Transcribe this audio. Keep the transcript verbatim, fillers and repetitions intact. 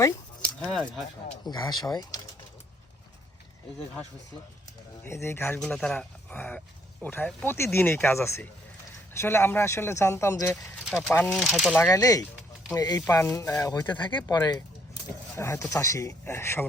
হ্যাঁ, ঘাস হয়। ঘাস হয়। এই যে ঘাস হচ্ছে। এই যে এই ঘাসগুলো তারা আহ, উঠায়। প্রতিদিন এই কাজ আছে। আসলে আমরা আসলে জানতাম যে আহ, পান হয়তো লাগাইলেই এই পান আহ, হইতে থাকে, পরে হয়তো চাষি আহ, সংগ্রহ।